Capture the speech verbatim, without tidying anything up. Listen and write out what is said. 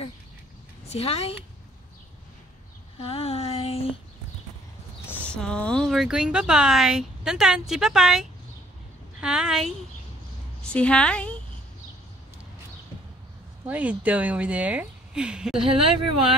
Say hi. Hi. So, we're going bye-bye. Tantan, say bye-bye. Hi. Say hi. What are you doing over there? So, hello everyone.